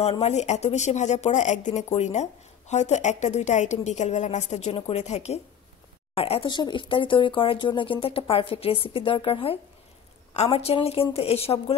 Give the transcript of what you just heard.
Normally এত বেশি ভাজা পোড়া একদিনে করি না, হয়তো একটা দুইটা আইটেম বিকালবেলা নাস্তার জন্য করে থাকি। আর এত সব ইফতারি তৈরি করার জন্য কিন্তু একটা পারফেক্ট রেসিপি দরকার হয়। আমার চ্যানেলে কিন্তু এই সবগুলো